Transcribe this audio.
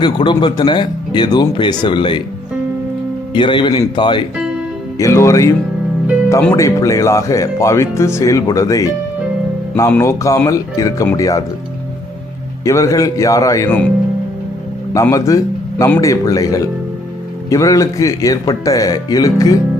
குடும்பத்தினர் எதுவும் பேசவில்லை. இறைவனின் தாய் எல்லோரையும் தம்முடைய பிள்ளைகளாக பாவித்து செயல்படுவதை நாம் நோக்காமல் இருக்க முடியாது. இவர்கள் யாராயினும் நம்முடைய பிள்ளைகள். இவர்களுக்கு ஏற்பட்ட இழுக்கு.